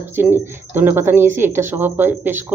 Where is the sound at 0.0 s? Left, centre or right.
Centre.